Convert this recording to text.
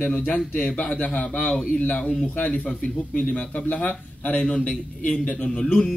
No jante ba'daha, ɓaawo illa on, mukhalifan fil hukmi lima qablaha, haray non nden innde ɗon no lunni.